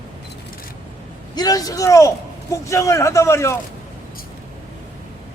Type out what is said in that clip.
이런 식으로 국정을 한단 말이야.